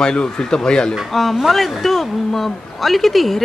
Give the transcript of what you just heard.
रमाइलो फिल त भइहाल्यो। मलाई त्यो अलिकति।